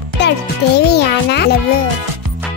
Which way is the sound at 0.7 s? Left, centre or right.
Centre.